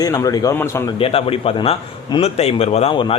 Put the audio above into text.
நம்மளுடைய கவர்மெண்ட் சொன்ன டேட்டா படி பார்த்தீங்கன்னா 350 ரூபா தான் ஒரு நாள்.